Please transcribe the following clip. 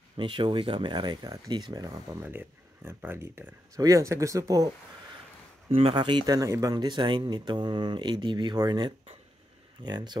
May Shoei ka, may Areca. At least meron kang pamalit. Yan, palitan. So yan, sa gusto po makakita ng ibang design nitong ADV Hornet. Yan, so